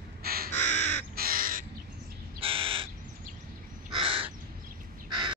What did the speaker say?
(no speech)